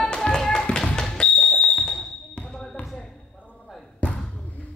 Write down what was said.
Magandang set. Para mapatay.